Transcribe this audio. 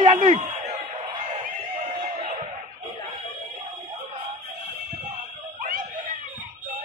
Yannick.